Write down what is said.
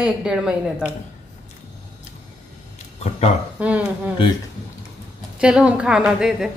1-1.5 महीने तक। खट्टा टेस्ट। चलो हम खाना दे दे।